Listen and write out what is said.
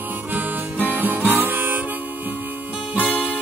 (no speech)